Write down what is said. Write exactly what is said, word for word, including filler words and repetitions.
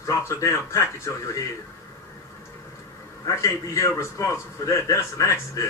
Drops a damn package on your head. I can't be held responsible for that. That's an accident.